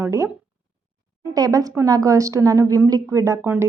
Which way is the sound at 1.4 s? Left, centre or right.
Right.